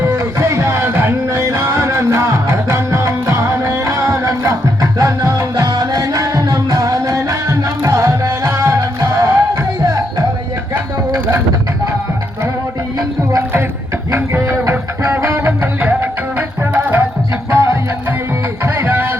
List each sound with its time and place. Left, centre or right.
0.0 s music: right
5.5 s music: right
14.7 s music: right
17.5 s music: right